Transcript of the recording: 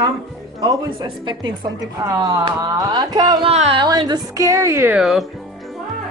I'm always expecting something. Aw, come on. I wanted to scare you.